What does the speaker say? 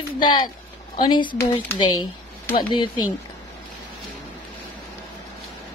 That on his birthday. What do you think?